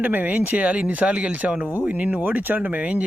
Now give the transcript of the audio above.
మేము ఏం చేయాలి? ఇన్నిసార్లు గెలిచావు నువ్వు, నిన్ను ఓడించాలంటే మేము ఏం